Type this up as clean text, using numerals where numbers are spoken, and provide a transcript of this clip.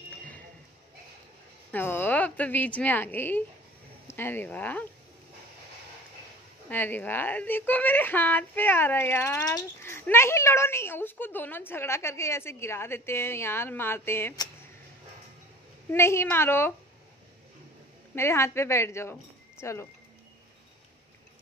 ओ अब तो बीच में आ गई। अरे वाह, अरे वाह, देखो मेरे हाथ पे आ रहा है यार। नहीं लड़ो नहीं, उसको दोनों झगड़ा करके ऐसे गिरा देते हैं यार, मारते हैं। नहीं मारो, मेरे हाथ पे बैठ जाओ, चलो।